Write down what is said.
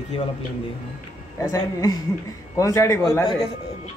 ये वाला प्लेन देख रहा हूँ। ऐसा ही नहीं है। कौन सी आईडी खोल रहा है?